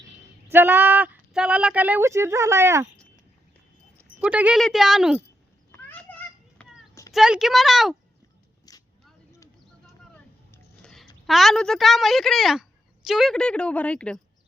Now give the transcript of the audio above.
चला चला, लका लय उशीर झाला या. कुठे गेली ते आणू? चल की म्हणाव. अनुचं काम आहे, इकडे या. चिव, इकडे इकडे उभा राहा इकडं.